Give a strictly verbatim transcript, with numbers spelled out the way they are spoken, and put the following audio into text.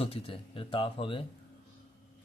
শক্তিতে, এটা তাপ হবে।